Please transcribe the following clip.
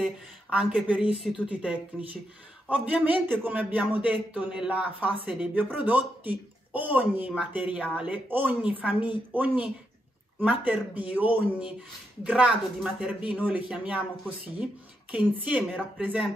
Anche per gli istituti tecnici. Ovviamente, come abbiamo detto nella fase dei bioprodotti, ogni materiale, ogni famiglia, ogni Mater B, ogni grado di Mater B, noi le chiamiamo così, che insieme rappresentano